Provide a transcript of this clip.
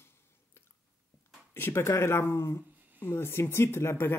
Și pe care l-am simțit, pe care